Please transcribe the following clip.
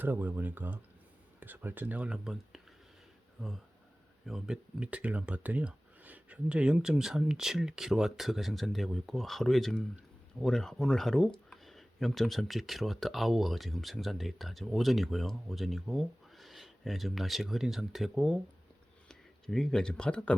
더라고요, 보니까. 그래서 발전량을 한번 요 미터기를 한번 봤더니요. 현재 0.37kW가 생산되고 있고 하루에 지금 오늘 하루 0.37kWh 지금 생산되어 있다. 지금 오전이고요. 오전이고, 예, 지금 날씨가 흐린 상태고 지금 여기가 지금 바닷가.